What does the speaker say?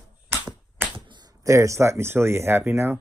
There, slap me silly. You happy now?